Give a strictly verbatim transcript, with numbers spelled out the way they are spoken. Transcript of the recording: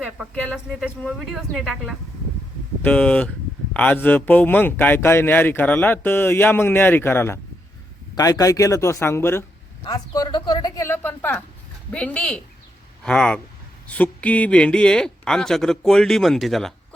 स्वयंपाक केलाच नाही, त्याच्यामुळे व्हिडिओच नाही टाकला. तर आज पाहू मग काय काय न्यारी करायला. तर या मग न्यारी करायला. काय काय केलं तो सांग बरं. आज कोरडं कोरडं केलं, पण पा भेंडी. हा, सुक्की भेंडी आहे, आमच्याकडे कोरडी म्हणते त्याला.